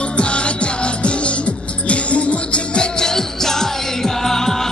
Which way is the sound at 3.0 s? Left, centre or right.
Centre.